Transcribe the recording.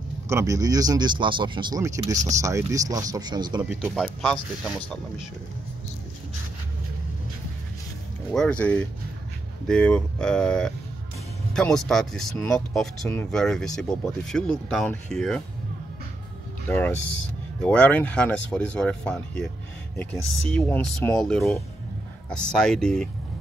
I'm gonna be using this last option, so let me keep this aside. This last option is gonna be to bypass the thermostat. Let me show you. Excuse me. Where is the thermostat is not often very visible, but if you look down here, there is the wiring harness for this very fan here. You can see one small little aside the